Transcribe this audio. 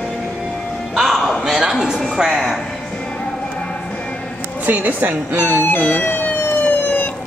Oh man, I need some crab. See, this ain't,